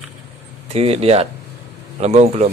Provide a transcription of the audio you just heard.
Dilihat, lembung belum?